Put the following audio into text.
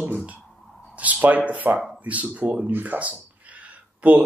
Despite the fact they supported Newcastle. But